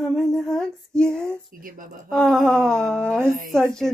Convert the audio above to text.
Mama and hugs? Yes. You give Baba a hug? Oh, nice such a